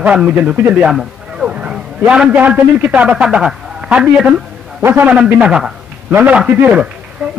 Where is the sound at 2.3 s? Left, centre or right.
Right.